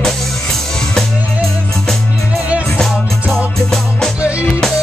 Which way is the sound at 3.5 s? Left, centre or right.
Centre.